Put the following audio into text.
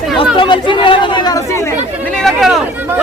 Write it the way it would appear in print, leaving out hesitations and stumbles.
വസ്ത്രം വലിച്ചു അറസ്റ്റ് ചെയ്യുന്നത്. പിന്നെ ഇതൊക്കെയാണോ?